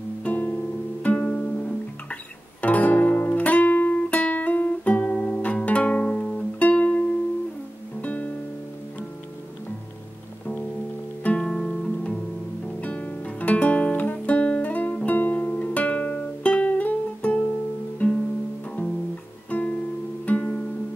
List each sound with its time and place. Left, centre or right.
0.2 s music: left
11.2 s music: centre
12.8 s guitar: centre
15.0 s music: left
19.5 s music: left
20.2 s music: centre